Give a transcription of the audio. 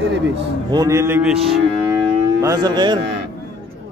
55. 10.55. Manzil qayer?